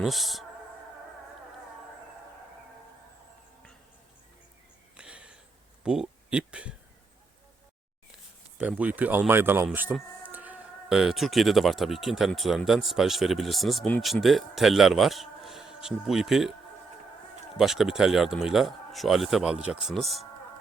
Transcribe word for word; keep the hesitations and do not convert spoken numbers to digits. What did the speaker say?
Bu ip, ben bu ipi Almanya'dan almıştım. Ee, Türkiye'de de var tabii ki, internet üzerinden sipariş verebilirsiniz. Bunun içinde teller var. Şimdi bu ipi başka bir tel yardımıyla şu alete bağlayacaksınız.